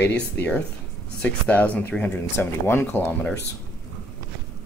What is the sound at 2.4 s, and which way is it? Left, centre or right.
Speech, left.